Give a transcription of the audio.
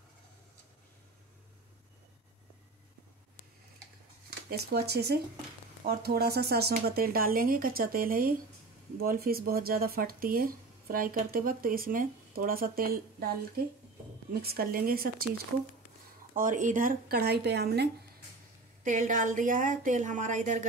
इसको अच्छे से, और थोड़ा सा सरसों का तेल डाल लेंगे, कच्चा तेल है ये। बॉल फिश बहुत ज़्यादा फटती है फ्राई करते वक्त, तो इसमें थोड़ा सा तेल डाल के मिक्स कर लेंगे सब चीज़ को। और इधर कढ़ाई पे हमने तेल डाल दिया है, तेल हमारा इधर।